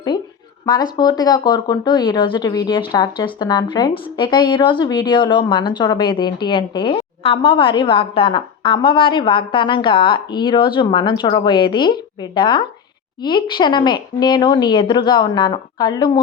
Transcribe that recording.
మనస్ఫూర్తిగా కోరుకుంటూ ఈరోజు వీడియో స్టార్ట్ చేస్తున్నాను ఫ్రెండ్స్. ఇక ఈరోజు వీడియోలో మనం చూడబోయేది ఏంటి అంటే అమ్మవారి వాగ్దానం. అమ్మవారి వాగ్దానంగా ఈరోజు మనం చూడబోయేది, బిడ్డ, ఈ క్షణమే నేను నీ ఎదురుగా ఉన్నాను. కళ్ళు.